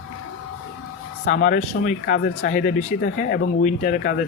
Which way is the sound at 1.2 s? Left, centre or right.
Left.